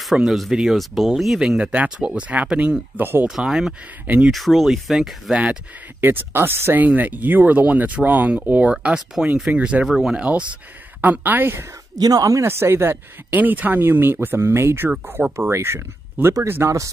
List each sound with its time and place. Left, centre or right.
0.0 s speech: centre
3.0 s speech: right
3.3 s speech: centre
5.3 s speech: right
5.9 s speech: right
6.8 s speech: right
9.8 s speech: centre
10.1 s speech: centre
11.0 s speech: right
12.0 s speech: right
12.4 s speech: right
13.4 s speech: right
16.6 s speech: right